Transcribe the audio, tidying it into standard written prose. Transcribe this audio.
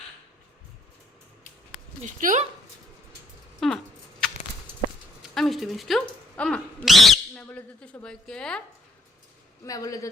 মিষ্টু আমা, মিষ্টু মিষ্টু আমা, ম্যা বলে দিতে সবাইকে, ম্যা বলে।